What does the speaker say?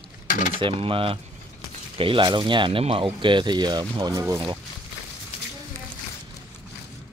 Mình xem kỹ lại luôn nha, nếu mà ok thì ủng hộ nhà vườn luôn.